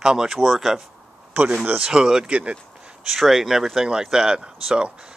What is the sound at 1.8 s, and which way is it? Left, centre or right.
Speech, centre.